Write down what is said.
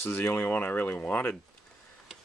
This is the only one I really wanted.